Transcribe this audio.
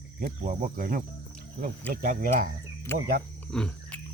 เฮ็ดปวกบ่เกิดเราจักเวลาบ่จัก อืม